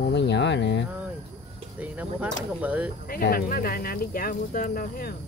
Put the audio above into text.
Mua mấy nhỏ rồi nè. Thôi, tiền đâu mua hết mấy con bự. Thấy cái mặt nó đài nào đi chợ mua tôm đâu thấy không?